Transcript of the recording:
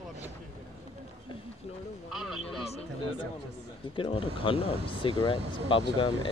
You can order condoms, cigarettes, bubblegum.